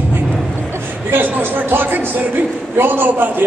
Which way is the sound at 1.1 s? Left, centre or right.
Right.